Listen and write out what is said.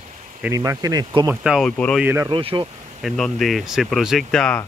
En imágenes cómo está hoy por hoy el arroyo, en donde se proyecta.